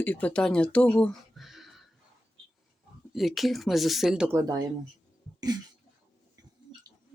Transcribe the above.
І питання того, яких ми зусиль докладаємо.